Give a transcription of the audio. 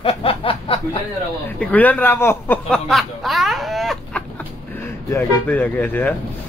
Guyon ya ora apa-apa. Guyon ra apa-apa. Ya gitu ya guys ya.